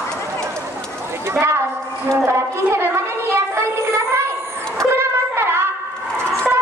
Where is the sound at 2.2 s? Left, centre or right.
Right.